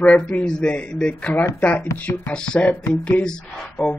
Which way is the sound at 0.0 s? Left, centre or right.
Centre.